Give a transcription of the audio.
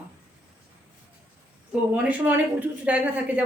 তো অনেক সময় অনেক উঁচু উঁচু জায়গা থাকে।